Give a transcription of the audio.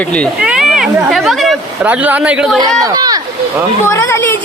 भेटली. हे बघ रे. राजू, आण ना इकडे जवळ आण ना. पोरं झाली.